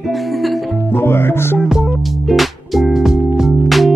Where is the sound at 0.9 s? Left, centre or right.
Left.